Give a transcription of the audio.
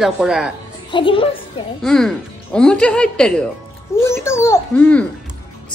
だ、これ。ありますね。うん。お餅入ってるよ。本当。うん。